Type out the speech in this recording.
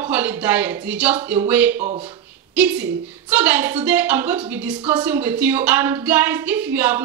Call it diet, it's just a way of eating. So guys, today I'm going to be discussing with you, and guys, if you have